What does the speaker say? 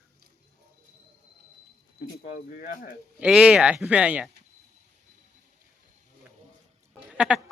એ આય મેં અહીંયા.